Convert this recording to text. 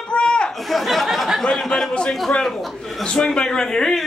But it was incredible. Swing back around here.